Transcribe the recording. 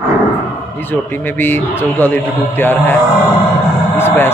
इस झोटी में भी 14 लीटर दूध तैयार है। इस भैंस।